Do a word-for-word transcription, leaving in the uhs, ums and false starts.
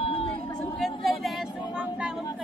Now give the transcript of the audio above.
Sungken lei le sungam tai.